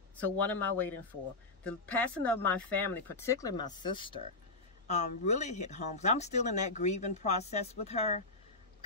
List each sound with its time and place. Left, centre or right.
0.2 s speech: centre